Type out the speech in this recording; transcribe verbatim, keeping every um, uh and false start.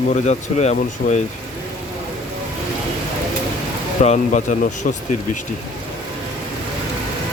মরে যাচ্ছিল, এমন সময় প্রাণ বাঁচানো স্বস্তির বৃষ্টি।